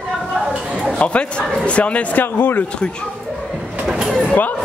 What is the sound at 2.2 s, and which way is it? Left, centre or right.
Speech, left.